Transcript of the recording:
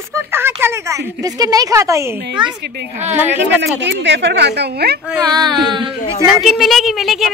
Biscuit कहाँ चले गए? बिस्किट नहीं खाता ये। नहीं, बिस्किट नहीं खाता। नमकीन, नमकीन वेफर खाता हूँ। नमकीन मिलेगी, मिलेगी।